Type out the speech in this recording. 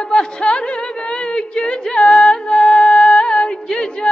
Batarım ey geceler, geceler.